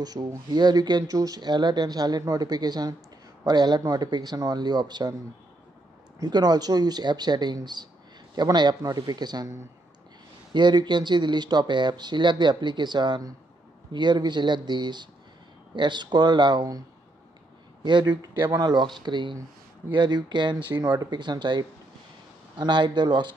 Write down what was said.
Here you can choose alert and silent notification or alert notification only option. You can also use app settings. Tap on app notification. Here you can see the list of apps. Select the application. Here we select this. And scroll down. Here you tap on a lock screen. Here you can see notification type. Unhide the lock